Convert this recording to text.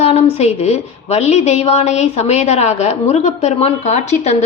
செய்து வள்ளி தெய்வானையை சமேதராக முருகப்பெருமான் காட்சி தந்த.